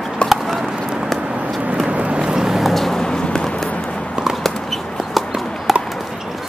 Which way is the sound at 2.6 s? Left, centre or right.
Centre.